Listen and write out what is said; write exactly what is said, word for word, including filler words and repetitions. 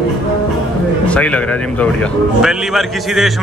सही लग रहा है जिम तो बढ़िया। पहली बार किसी देश।